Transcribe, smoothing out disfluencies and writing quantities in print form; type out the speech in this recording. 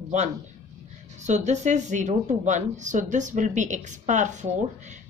1. So this is 0 to 1. So this will be x power 4.